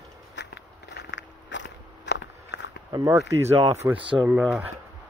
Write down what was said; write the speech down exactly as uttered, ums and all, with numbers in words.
I marked these off with some uh,